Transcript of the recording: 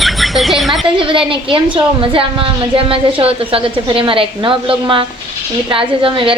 તો જય માતાજી બધાને, કેમ છો? મજામાં મજામાં જ છો? તો સ્વાગત છે ફરી મારા એક નવા બ્લોગમાં. મિત્રો, આજે તો અમે.